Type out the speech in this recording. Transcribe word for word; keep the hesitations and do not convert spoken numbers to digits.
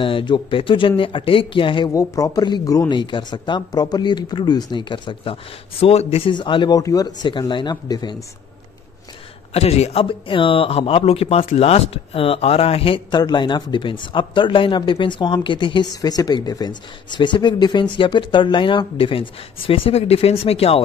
जो पैथोजन ने अटैक किया है वो प्रॉपरली ग्रो नहीं कर सकता, प्रॉपरली रिप्रोड्यूस नहीं कर सकता। So this is all about your second line of defence. अच्छा जी, अब आ, हम आप लोग के पास लास्ट आ रहा है third line of defence. अब third line of defence को हम कहते हैं specific defence. Specific defence या फिर third line of defence. Specific defence में क्या हो